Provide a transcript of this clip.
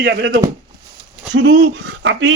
যাবেন। দেখুন, শুধু আপনি।